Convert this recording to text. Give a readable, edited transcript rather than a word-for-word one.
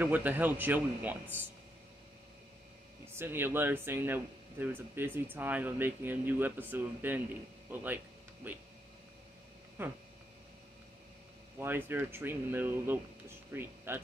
What the hell Joey wants? He sent me a letter saying that there was a busy time of making a new episode of Bendy, but like, wait. Huh. Why is there a tree in the middle of the street? That's